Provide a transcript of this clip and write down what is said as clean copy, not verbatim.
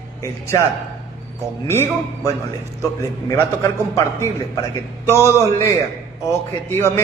El chat conmigo, bueno, me va a tocar compartirles para que todos lean objetivamente.